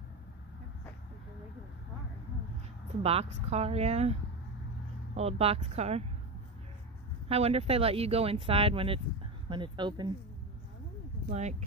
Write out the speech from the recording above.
That's just like a regular car, huh? It's a box car, yeah. Old box car. I wonder if they let you go inside when it's open. Like.